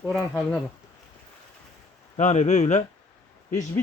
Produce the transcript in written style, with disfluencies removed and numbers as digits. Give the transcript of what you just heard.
Oranın haline bak. Yani böyle hiçbir.